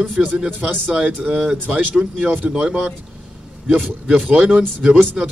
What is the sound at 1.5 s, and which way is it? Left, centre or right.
Speech, right.